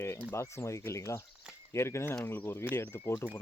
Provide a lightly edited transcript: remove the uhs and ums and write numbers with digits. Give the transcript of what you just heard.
Box மாதிரி இருக்குது இல்லைங்களா? ஏற்கனவே நான் உங்களுக்கு ஒரு வீடியோ எடுத்து போட்டிருப்பேன்.